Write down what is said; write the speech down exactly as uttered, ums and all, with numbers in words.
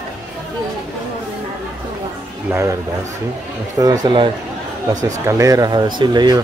La verdad, sí. Estas son la, las escaleras, a decirle iba.